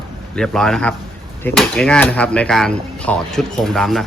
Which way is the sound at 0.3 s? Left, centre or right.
Centre.